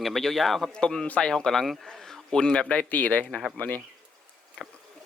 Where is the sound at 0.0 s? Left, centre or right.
Centre.